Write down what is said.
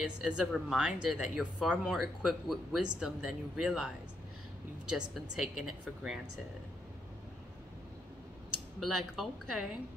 Is a reminder that you're far more equipped with wisdom than you realize. You've just been taking it for granted. But like, okay.